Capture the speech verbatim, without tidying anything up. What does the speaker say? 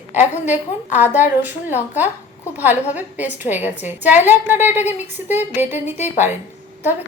এখন দেখুন আদা, রসুন, লঙ্কা খুব ভালোভাবে পেস্ট হয়ে গেছে। চাইলে আপনারা এটাকে মিক্সিতে বেটে নিতেই পারেন, তবে।